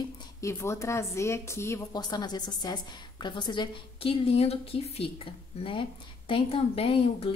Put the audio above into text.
E vou trazer aqui, vou postar nas redes sociais para vocês verem que lindo que fica, né? Tem também o